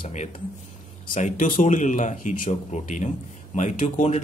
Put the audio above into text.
സമയത്ത് സൈറ്റോസോളിലുള്ള heat shock പ്രോട്ടീനും മൈറ്റോകോൺട്രിയയുടെ